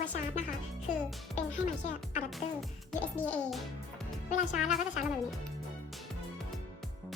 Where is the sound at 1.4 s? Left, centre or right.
Left.